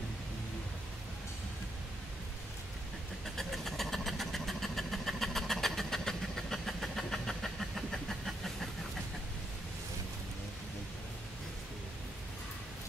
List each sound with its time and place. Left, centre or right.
3.3 s vehicle: centre